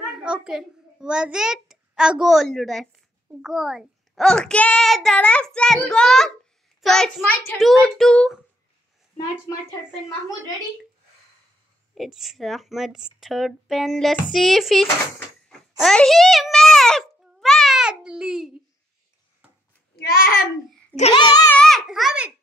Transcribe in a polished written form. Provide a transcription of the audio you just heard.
Okay. Was it a goal, ref? Goal. Okay, the ref said goal. So it's my third 2-2. Now it's my third pen. Mahmoud, ready? It's Ahmed's third pen. Let's see if he missed badly. Yeah. Hamid.